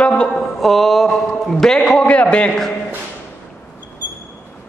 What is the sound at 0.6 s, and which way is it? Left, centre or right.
A man's voice, centre.